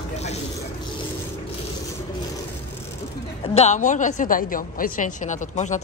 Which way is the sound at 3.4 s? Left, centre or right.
Left.